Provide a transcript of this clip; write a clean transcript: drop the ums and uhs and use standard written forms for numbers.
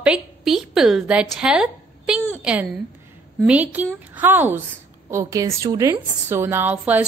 People that helping in making house. Okay students, so now first